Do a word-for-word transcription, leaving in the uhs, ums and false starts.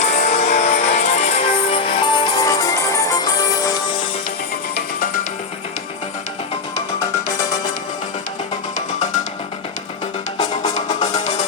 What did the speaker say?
(no speech)